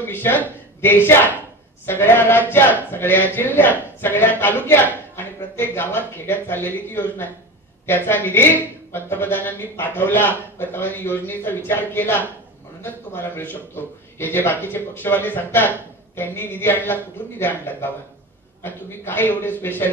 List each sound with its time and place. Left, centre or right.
0.0 s a man's voice: left